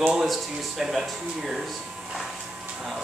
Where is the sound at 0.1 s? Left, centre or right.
Centre.